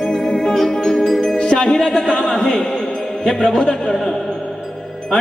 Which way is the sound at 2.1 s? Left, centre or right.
Left.